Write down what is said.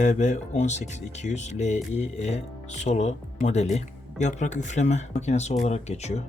LB18200 LIE Solo modeli. Yaprak üfleme makinesi olarak geçiyor.